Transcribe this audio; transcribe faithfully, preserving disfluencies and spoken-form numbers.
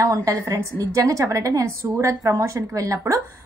ఉంటుంది ఫ్రెండ్స్. నిజంగా చెప్పాలంటే నేను సూరత్ ప్రమోషన్కి వెళ్ళినప్పుడు.